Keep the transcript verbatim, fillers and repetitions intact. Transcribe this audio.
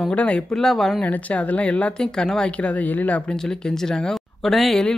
உங்கள்கிட்ட நான் எப்படிலாம் வாழணும்னு நினச்சேன், அதெல்லாம் எல்லாத்தையும் கனவாக்கிறாத எழில் அப்படின்னு சொல்லி கெஞ்சுறாங்க. உடனே எழில்.